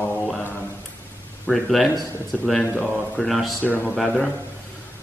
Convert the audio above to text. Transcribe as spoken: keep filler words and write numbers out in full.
Um, red blend. It's a blend of Grenache, Syrah, Mourvedre.